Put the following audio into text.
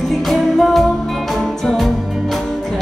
לי כמו הבטון.